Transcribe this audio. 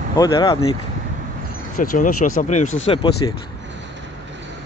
Ovdje je radnik. Sve ćemo, došao sam prije što sve posjekli.